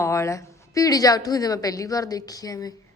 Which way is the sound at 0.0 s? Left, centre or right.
Centre.